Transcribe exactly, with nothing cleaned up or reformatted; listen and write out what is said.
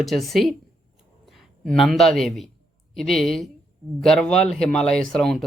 వచ్చేసి నందాదేవి. ఇది గర్వాల్ హిమాలయస్లో ఉంటుంది.